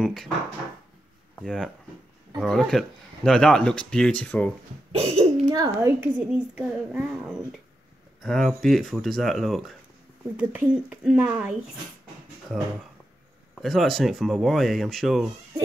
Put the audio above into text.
Yeah. Oh, look at... No, that looks beautiful. No, because it needs to go around. How beautiful does that look? With the pink mice. Oh. It's like something from Hawaii, I'm sure.